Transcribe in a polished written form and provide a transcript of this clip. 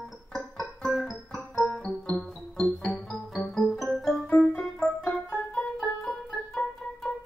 (no speech)